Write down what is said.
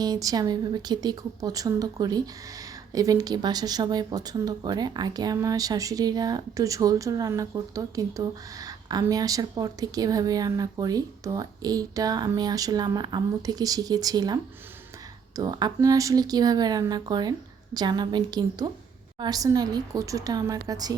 নিয়েছি। আমি এভাবে খেতেই খুব পছন্দ করি, ইভেন কি বাসার সবাই পছন্দ করে। আগে আমার শাশুড়িরা একটু ঝোল ঝোল রান্না করতো, কিন্তু আমি আসার পর থেকে এভাবে রান্না করি। তো এইটা আমি আসলে আমার আম্মু থেকে শিখেছিলাম। তো আপনারা আসলে কিভাবে রান্না করেন জানাবেন কিন্তু। পার্সোনালি কচুটা আমার কাছে।